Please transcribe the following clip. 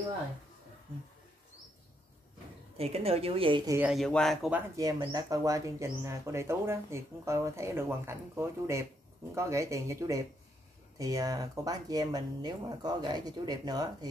Thì kính thưa quý vị, thì vừa qua cô bác anh chị em mình đã coi qua chương trình của Đệ Tú đó, thì cũng coi thấy được hoàn cảnh của chú Điệp, cũng có gửi tiền cho chú Điệp. Thì cô bác anh chị em mình nếu mà có gửi cho chú Điệp nữa thì.